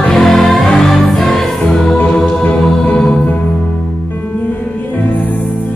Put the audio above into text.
Więcej słów. I niebiescy.